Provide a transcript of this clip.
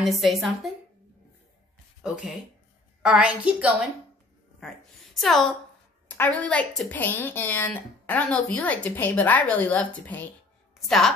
To say something? Okay. All right, and keep going. All right. So, I really like to paint, and I don't know if you like to paint, but I really love to paint. Stop.